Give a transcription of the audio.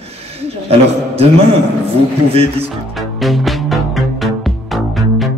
Alors demain, vous pouvez discuter.